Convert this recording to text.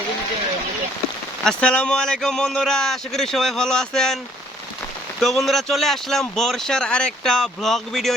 আসসালামু আলাইকুম বন্ধুরা, আশা করি সবাই ভালো আছেন। তো বন্ধুরা চলে আসলাম বর্ষার আরেকটা ব্লগ ভিডিও।